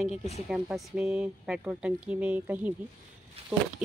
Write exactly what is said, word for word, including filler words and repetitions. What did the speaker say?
किसी कैंपस में, पेट्रोल टंकी में, कहीं भी तो।